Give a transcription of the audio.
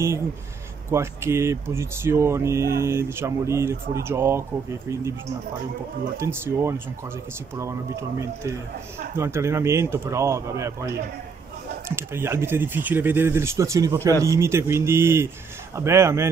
Qualche posizione, diciamo lì del fuorigioco, che quindi bisogna fare un po' più attenzione, sono cose che si provano abitualmente durante l'allenamento, però vabbè, poi anche per gli arbitri è difficile vedere delle situazioni proprio al limite, quindi vabbè, a me.